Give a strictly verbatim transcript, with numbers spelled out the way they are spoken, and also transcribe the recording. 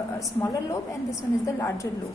smaller lobe and this one is the larger lobe.